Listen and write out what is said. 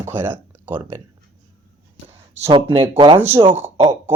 খয়রাত করবেন। স্বপ্নে কোরআন।